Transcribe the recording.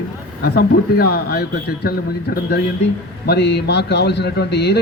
అసంపూర్తిగా ఆ యొక్క చర్చలను ముగించడం జరిగింది. మరి మాకు కావాల్సినటువంటి ఏదైతే